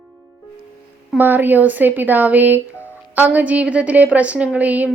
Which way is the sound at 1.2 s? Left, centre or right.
Right.